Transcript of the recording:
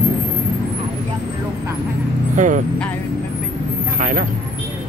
ขายยังลงหนังอะนะ เออ กลายเป็นมันเป็น ขายแล้ว